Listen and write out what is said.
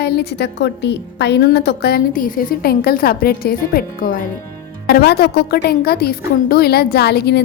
చితక్కొట్టి పైనున్న తొక్కలన్నీ తీసేసి టెంకలు సపరేట్ చేసి పెట్టుకోవాలి. తర్వాత ఒక్కొక్క టెంక తీసుకుంటూ ఇలా జాలిగిన్నె.